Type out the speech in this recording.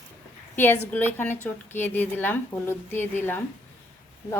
পেঁয়াজগুলো এখানে চটকিয়ে দিয়ে দিলাম, হলুদ দিয়ে দিলাম।